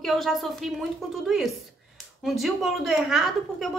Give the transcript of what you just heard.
Eu já sofri muito com tudo isso. Um dia o bolo deu errado porque eu